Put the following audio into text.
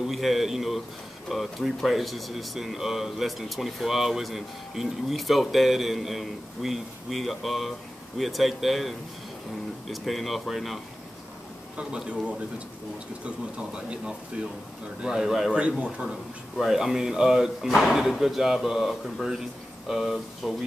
We had, 3 practices in less than 24 hours, and we felt that, and we attacked that, and it's paying off right now. Talk about the overall defensive performance, because Coach wants to talk about getting off the field third down, create more turnovers. Right. I mean, we did a good job of converting, but we.